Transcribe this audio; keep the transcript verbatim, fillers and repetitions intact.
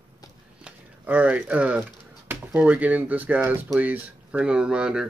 Alright, uh, before we get into this, guys, please, friendly reminder,